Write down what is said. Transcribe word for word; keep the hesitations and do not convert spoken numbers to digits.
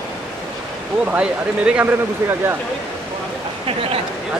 ओ भाई, अरे मेरे कैमरे में घुसेगा क्या?